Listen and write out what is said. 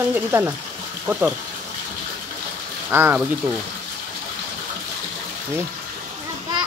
Injak di tanah. Kotor. Ah, begitu. Nih.